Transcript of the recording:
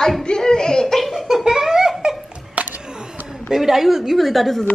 I did it. Baby, you really thought this was a